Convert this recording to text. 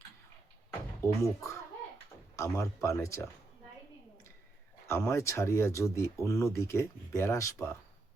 অমুখ আমার পানে চা, আমায় ছাড়িয়া যদি অন্যদিকে বেড়াস পা।